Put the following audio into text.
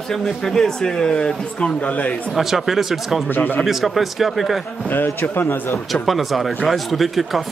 हमने पहले से डिस्काउंट डाला है इसमें। अच्छा, पहले से डिस्काउंट में डाला। अभी इसका प्राइस क्या आपने कहा है? 56,000। 56,000 है गाइस। तो देखिए काफ़ी।